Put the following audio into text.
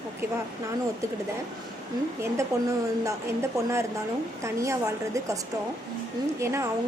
ஓகேவா? நானும் ஒத்துக்கிடுதேன். எந்த பொண்ணாக இருந்தாலும் தனியாக வாழ்கிறது கஷ்டம். ஏன்னா அவங்க.